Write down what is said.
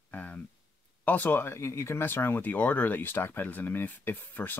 Also, you can mess around with the order that you stack pedals in. I mean, if for some